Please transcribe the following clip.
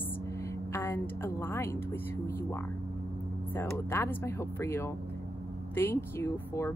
and aligned with who you are. So that is my hope for you. Thank you for